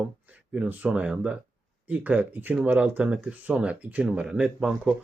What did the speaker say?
Günün son ayağında ilk ayak 2 numara alternatif, son ayak 2 numara net banko.